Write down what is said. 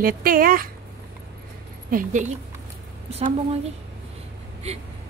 Letih lah. Eh, sekejap lagi sambung lagi.